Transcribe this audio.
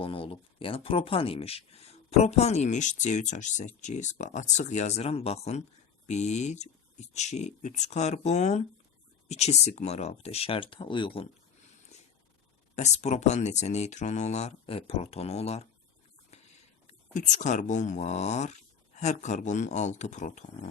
Olub. Yəni propan imiş. Propan imiş C3H8. Bax, açıq yazıram, baxın. 1, 2, 3 karbon, 2 siqma rabitə şərtə uyğun. Bəs propan neçə neytronu olar? Protonu olar? 3 karbon var. Hər karbonun 6 protonu.